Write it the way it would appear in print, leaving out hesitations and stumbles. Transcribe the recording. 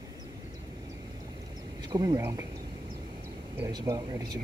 He's coming round. Yeah, he's about ready to